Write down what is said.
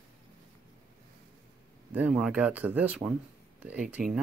Then when I got to this one, the 1890.